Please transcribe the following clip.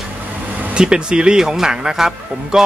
ที่เป็นซีรีส์ของหนังนะครับ ผมก็